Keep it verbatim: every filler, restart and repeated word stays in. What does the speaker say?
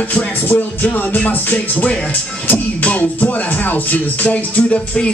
Tracks well done and my steaks rare. T-bones, porterhouses, thanks to the fiend.